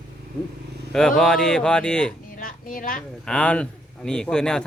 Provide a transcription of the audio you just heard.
เออพอดีพอดี นี่ละนี่ละ เอานี่คือแนว